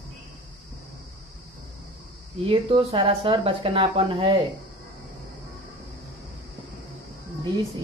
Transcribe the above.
ये तो सरासर बचकानापन है। This.